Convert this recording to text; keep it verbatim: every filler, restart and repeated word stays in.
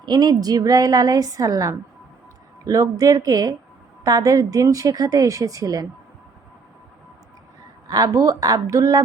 ইনি জিবরাইল আলাইহিস সালাম, লোকদেরকে তাদের দ্বীন শেখাতে এসেছিলেন। আবু আবদুল্লাহ।